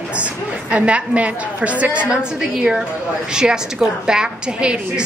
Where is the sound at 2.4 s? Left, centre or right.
Centre.